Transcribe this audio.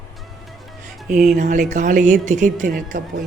இனி நாளை காலையே திகைத்து நிற்கப் போகிறாய்.